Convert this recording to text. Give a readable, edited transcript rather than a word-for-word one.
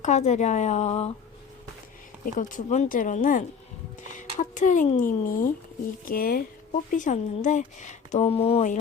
축하드려요. 이거 두 번째로는 하트링님이 이게 뽑히셨는데 너무